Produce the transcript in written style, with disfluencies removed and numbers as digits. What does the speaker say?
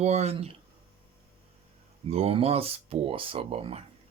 Двома способами.